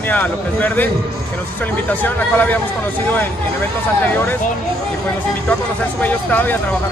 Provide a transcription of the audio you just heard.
López Verde, que nos hizo la invitación, la cual habíamos conocido en eventos anteriores, y pues nos invitó a conocer su bello estado y a trabajar.